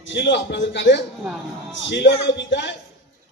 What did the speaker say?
ছিল আপনাদের কানে? ছিল না বিদায়।